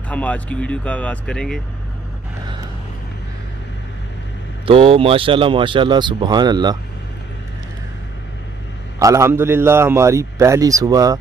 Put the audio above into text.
हम आज की वीडियो का आगाज़ करेंगे। तो माशाअल्लाह माशाअल्लाह सुबहान अल्लाह, अल्हम्दुलिल्लाह हमारी पहली सुबह।